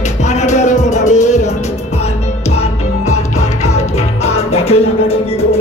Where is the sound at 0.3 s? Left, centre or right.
Left.